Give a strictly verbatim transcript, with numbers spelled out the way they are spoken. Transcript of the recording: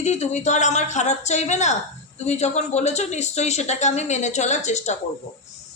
দিদি, তুমি তো আর আমার খারাপ চাইবে না, তুমি যখন বলেছো নিশ্চয়ই সেটাকে আমি মেনে চলার চেষ্টা করব।